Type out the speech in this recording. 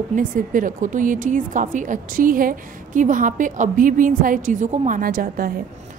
अपने सिर पे रखो। तो ये चीज़ काफ़ी अच्छी है कि वहाँ पे अभी भी इन सारी चीज़ों को माना जाता है।